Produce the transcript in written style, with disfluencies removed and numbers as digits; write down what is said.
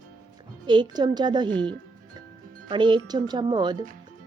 1 चमचा दही आणि 1 चमचा मध.